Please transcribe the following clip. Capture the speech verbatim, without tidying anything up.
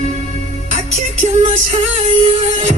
I can't get much higher.